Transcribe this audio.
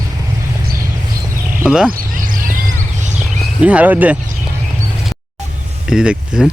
দাদা, হার হইতে এই যে দেখতেছেন।